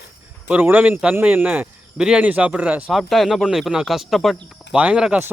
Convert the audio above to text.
ஒரு உணவின் தன்மை என்ன? பிரியாணி சாப்பிட்டா என்ன பண்ணும்? இப்போ நான் பயங்கர கஷ்டம்.